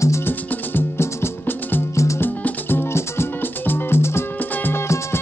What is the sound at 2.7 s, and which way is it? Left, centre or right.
Music, left.